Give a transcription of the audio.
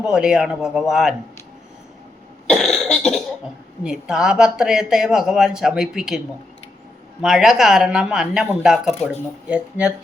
പോലെയാണ് ഭഗവാൻ. ഇനി താപത്രയത്തെ ഭഗവാൻ ശമിപ്പിക്കുന്നു. മഴ കാരണം അന്നമുണ്ടാക്കപ്പെടുന്നു.